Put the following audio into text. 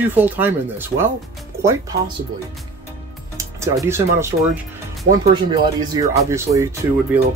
You full time in this? Well, quite possibly. It's got a decent amount of storage. One person would be a lot easier, obviously. Two would be a little